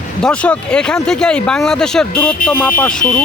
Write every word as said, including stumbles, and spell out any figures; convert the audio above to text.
দর্শক, এখান থেকেই বাংলাদেশের দূরত্ব মাপা শুরু।